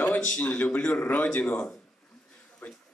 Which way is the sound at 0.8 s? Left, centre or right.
Centre.